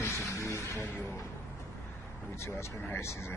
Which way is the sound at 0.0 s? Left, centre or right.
Left.